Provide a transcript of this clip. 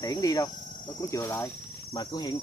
Tiễn đi đâu, nó cũng chừa lại. Mà cũng hiện.